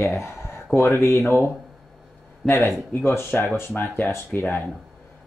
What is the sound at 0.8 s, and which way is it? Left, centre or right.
Speech, left.